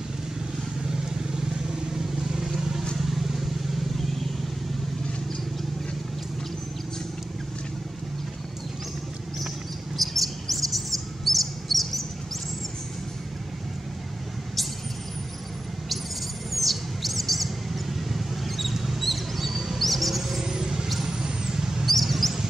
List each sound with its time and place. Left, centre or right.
0.8 s vehicle: centre
3.0 s vehicle: centre
9.9 s bird: centre
16.5 s bird: centre
17.9 s vehicle: centre
19.8 s music: centre
20.4 s music: centre
21.1 s vehicle: right
21.8 s mouse: centre